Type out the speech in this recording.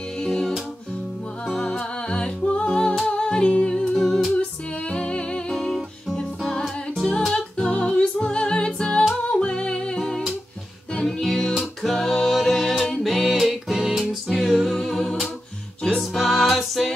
What would you say if I took those words away? Then you couldn't make things new just by saying.